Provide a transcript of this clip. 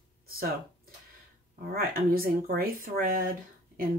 So, all right, I'm using gray thread in